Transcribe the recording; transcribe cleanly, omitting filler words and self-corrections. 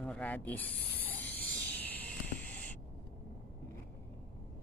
Radish.